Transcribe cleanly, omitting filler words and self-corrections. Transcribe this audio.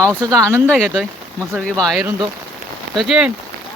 पावसाचा आनंद घेतोय मस्तपैकी बाहेरून तो. सचिन.